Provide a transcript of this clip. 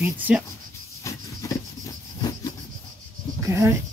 Ok.